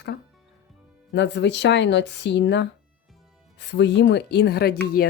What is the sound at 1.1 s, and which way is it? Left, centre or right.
Speech, left.